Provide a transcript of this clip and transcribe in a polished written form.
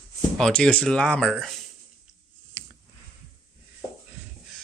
哦，这个是拉门。